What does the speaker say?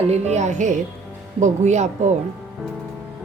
आलेली आहेत, बघूया आपण.